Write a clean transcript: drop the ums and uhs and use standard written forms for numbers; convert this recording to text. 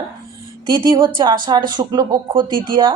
তিথি হচ্ছে আষাঢ় শুক্লপক্ষ তৃতীয়া।